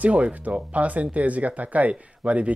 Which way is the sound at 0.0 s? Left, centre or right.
Right.